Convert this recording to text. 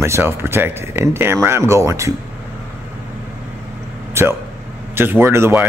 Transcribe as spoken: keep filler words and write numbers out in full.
Myself protected. And damn right I'm going to. So, just word of the wise.